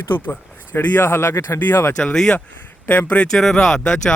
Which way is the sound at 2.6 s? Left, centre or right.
Left.